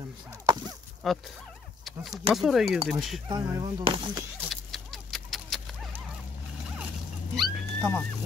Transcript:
At. Nasıl oraya girdimiş? Açlıktan hayvan dolaşmış işte. Tamam.